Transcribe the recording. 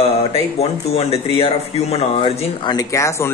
Type 1, 2 and 3 are of human origin and cause only.